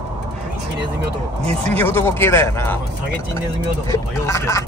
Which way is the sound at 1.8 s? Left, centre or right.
Centre.